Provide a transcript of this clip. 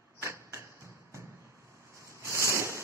(no speech)